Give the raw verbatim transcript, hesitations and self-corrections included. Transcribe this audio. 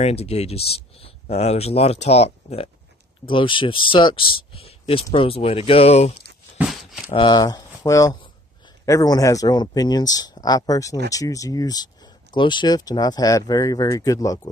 Brands of gauges. Uh, there's a lot of talk that GlowShift sucks, Ispro's the way to go. Uh, well, everyone has their own opinions. I personally choose to use GlowShift, and I've had very, very good luck with it.